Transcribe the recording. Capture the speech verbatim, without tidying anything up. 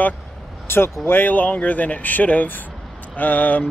Took way longer than it should have. Um,